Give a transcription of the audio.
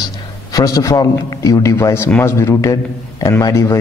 First of all, your device must be rooted, and my device